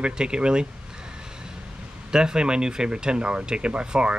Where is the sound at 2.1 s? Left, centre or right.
Centre.